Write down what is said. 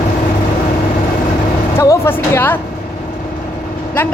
Cha wo first gear.